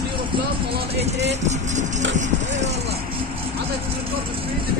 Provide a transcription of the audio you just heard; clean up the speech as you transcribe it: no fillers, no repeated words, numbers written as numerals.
Zero Club طلال 88. اي والله. عطيت record speed.